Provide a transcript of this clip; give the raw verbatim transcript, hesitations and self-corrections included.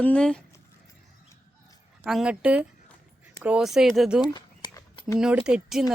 ഒന്ന് അങ്ങോട്ട് ക്രോസ് ചെയ്തതും എന്നോട് തെറ്റി.